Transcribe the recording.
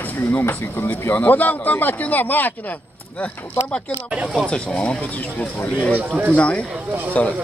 Non, mais c'est comme des piranhas. Vou dar um tambaqui na máquina. Um tambaqui na Par contre, ça, ils sont vraiment petits, je trouve, pour les tucunaré. Ça, là.